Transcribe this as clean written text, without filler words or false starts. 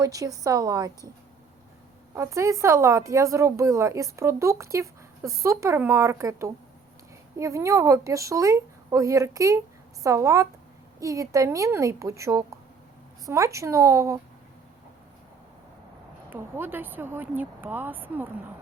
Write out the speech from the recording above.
Овочі в салаті. А цей салат я зробила із продуктів з супермаркету. І в нього пішли огірки, салат і вітамінний пучок. Смачного! Погода сьогодні пасмурна.